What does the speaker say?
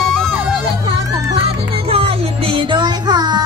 นะคะสัมภาษณ์ด้วยนะคะยินดีด้วยค่ะ